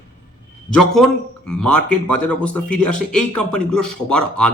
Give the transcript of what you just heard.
যখন মার্কেট বাজার অবস্থা ফিরে আসে, এই কোম্পানিগুলো সবার আগে।